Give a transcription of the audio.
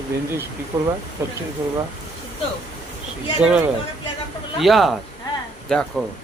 ভেন্ডি কি করবা? চচ্চড়ি করবা? সিদ্ধ। সিদ্ধ করবে? পেঁয়াজ। হ্যাঁ। দেখো।